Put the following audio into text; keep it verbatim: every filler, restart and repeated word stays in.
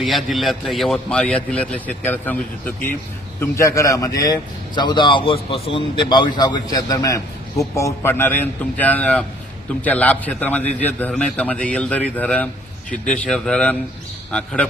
या जिल्ह्यातल्या, यवतमाळ या जिल्ह्यातल्या शेतकऱ्याला सांगू इच्छितो की तुमच्याकडं म्हणजे चौदा ऑगस्टपासून ते बावीस ऑगस्टच्या दरम्यान खूप पाऊस पडणार आहे आणि तुमच्या तुमच्या लाभ क्षेत्रामध्ये जे धरण आहेत, म्हणजे येलदरी धरण, सिद्धेश्वर धरण, अ, खडक.